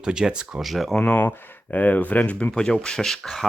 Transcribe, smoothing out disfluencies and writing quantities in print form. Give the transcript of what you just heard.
To dziecko, że ono wręcz bym powiedział przeszkadza.